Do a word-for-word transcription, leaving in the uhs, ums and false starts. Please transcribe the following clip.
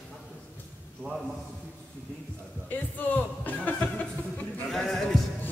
Joao, du machst du viel zu viel Dings, Alter. Ist so. Du machst viel zu viel Dings. Ja, ja, ehrlich.